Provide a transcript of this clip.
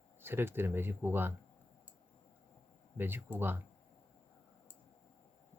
세력들의 매집 구간, 매집 구간.